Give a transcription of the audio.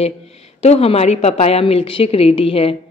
तो हमारी papaya milkshake ready है।